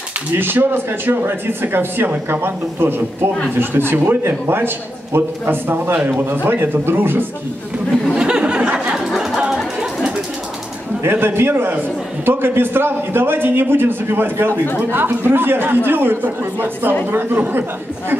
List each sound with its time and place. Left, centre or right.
0.3 s a man's voice: right
8.2 s a sound: centre
8.9 s music: centre
11.0 s a man's voice: right